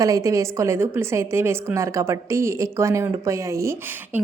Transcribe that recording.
అయితే వేసుకోలేదు, పులుసు అయితే వేసుకున్నారు కాబట్టి ఎక్కువనే ఉండిపోయాయి.